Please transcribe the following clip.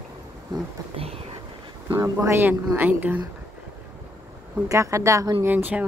Mga patay. Mga buhay yan, mga idol. Magkakadahon yan siya.